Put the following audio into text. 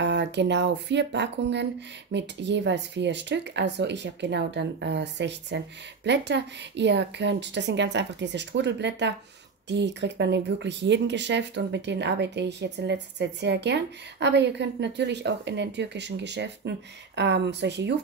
Genau 4 Packungen mit jeweils 4 Stück. Also ich habe genau dann 16 Blätter. Ihr könnt, das sind ganz einfach diese Strudelblätter. Die kriegt man in wirklich jedem Geschäft und mit denen arbeite ich jetzt in letzter Zeit sehr gern. Aber ihr könnt natürlich auch in den türkischen Geschäften solche